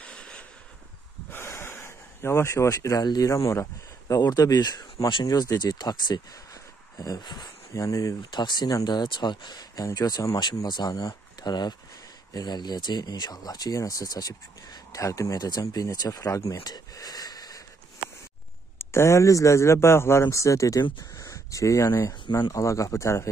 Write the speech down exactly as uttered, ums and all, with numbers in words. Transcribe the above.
Yavaş-yavaş irəliləyirəm ora və orada bir maşın gözləyəcək, taksi. E, yəni taksi ilə də yəni Göyçay maşın bazarına tərəf irəliləyəcək inşallah ki, yenə sizə çəkib təqdim edəcəm bir neçə fraqment. Dəyərli izləyicilər, bayaqlarım sizə dedim ki, yəni mən Alaqapı tərəfə